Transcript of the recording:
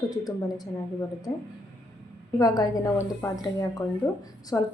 ರುಚಿ ತುಂಬಾ ಚೆನ್ನಾಗಿ ಬರುತ್ತೆ. ಇವಾಗ ಇದನ್ನು ಒಂದು ಪಾತ್ರೆಗೆ ಹಾಕ್ಕೊಂಡು ಸ್ವಲ್ಪ.